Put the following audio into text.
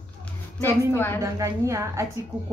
So mimi Next one. Kudanganyia ati.